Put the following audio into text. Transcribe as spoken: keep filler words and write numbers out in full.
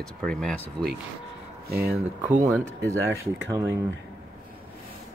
It's a pretty massive leak. And the coolant is actually coming.